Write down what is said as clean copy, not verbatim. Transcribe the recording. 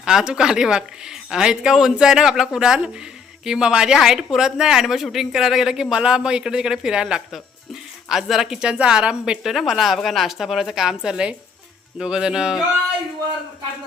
हा, तू खाली वाक. हा, इतका उंच आहे ना आपला कुणाल की मग माझी हाईट पुरत नाही आणि मग शूटिंग करायला गेलं की मला मग इकडे तिकडे फिरायला लागतं. आज जरा किचनचा आराम भेटतोय ना मला. बघा, नाश्ता बनवायचं काम चाललंय दोघं जण. Enjoy your.